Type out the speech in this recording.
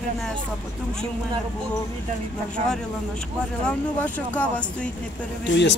Принесла, потім що в мене було, нажарила, нашкварила. Ну, ваша кава стоїть, не перевірена. То є.